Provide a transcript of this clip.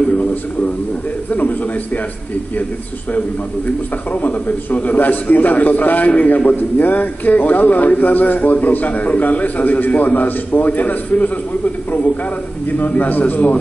Έμβλημα του Δήμου. Δεν νομίζω να εστιάστηκε εκεί η αντίθεση στο έμβλημα του Δήμου, στα χρώματα περισσότερο. Εντάξει, ήταν το timing από τη μια και καλό ήταν. Προκαλέσατε, κύριε Δημάρχε. Ένας φίλος σας μου είπε ότι προβοκάρατε την κοινωνία. Να σας πω.